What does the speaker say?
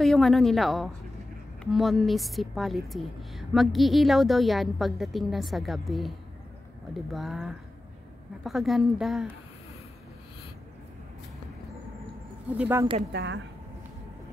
Ito yung ano nila, oh. Municipality. Mag-iilaw daw yan pagdating na sa gabi. O, diba? Napakaganda. O, diba ang ganda?